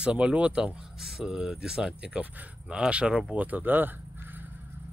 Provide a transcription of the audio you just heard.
Самолетом с десантников наша работа, да.